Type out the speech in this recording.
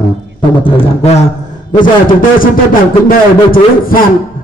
Trong một thời gian qua. Bây giờ chúng tôi xin trân trọng kính mời đồng chí Phạm.